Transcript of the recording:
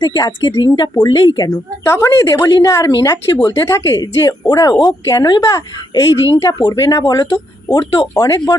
থেকে আজকে রিংটা পড়লেই কেন? তখনই দেবলীনা আর মীনাক্ষী বলতে থাকে যে ও কেনই বা এই রিংটা পরবে না বলো তো, ওর তো অনেক বড়।